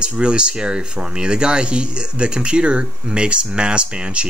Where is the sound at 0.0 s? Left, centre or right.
Centre.